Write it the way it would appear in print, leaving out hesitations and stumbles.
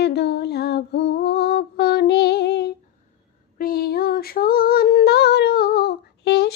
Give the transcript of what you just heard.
দোলা ভুবনে, প্রিয় সুন্দর।